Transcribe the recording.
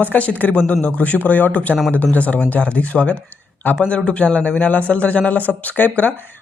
नमस्कार शेतकरी बंधूंनो, कृषी प्रो यूट्यूब चॅनलमध्ये तुमच्या सर्वांचे हार्दिक स्वागत. आपण जर यूट्यूब चॅनलला नवीन आला असाल तर चॅनलला सबस्क्राईब करा.